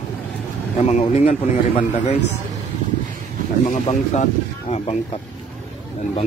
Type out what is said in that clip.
Yung mga ulingan po ng banda guys. May mga bangkat, bangkat. Yan.